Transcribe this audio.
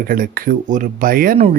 ஒரு பயனுள்ள.